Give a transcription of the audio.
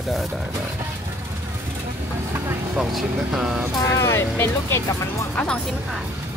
ได้ สองชิ้นนะครับ ใช่เป็นลูกเกดกับมันม่วงเอาสองชิ้นค่ะ